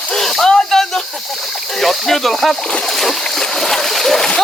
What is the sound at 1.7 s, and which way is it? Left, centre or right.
Speech, centre.